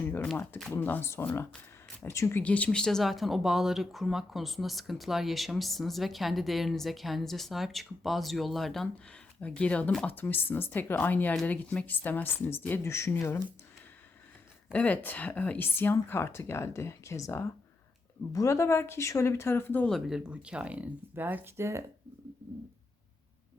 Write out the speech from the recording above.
Düşünüyorum artık bundan sonra. Çünkü geçmişte zaten o bağları kurmak konusunda sıkıntılar yaşamışsınız ve kendi değerinize, kendinize sahip çıkıp bazı yollardan geri adım atmışsınız. Tekrar aynı yerlere gitmek istemezsiniz diye düşünüyorum. Evet, isyan kartı geldi keza. Burada belki şöyle bir tarafı da olabilir bu hikayenin. Belki de.